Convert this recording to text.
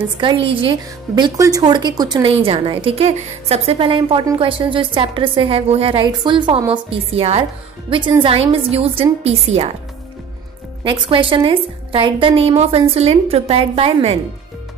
कर लीजिए, बिल्कुल छोड़ के कुछ नहीं जाना है, ठीक है। सबसे पहला इंपॉर्टेंट क्वेश्चन जो इस चैप्टर से है वो है write full form of PCR, which enzyme is used in PCR। Next question is write the name of insulin prepared by man.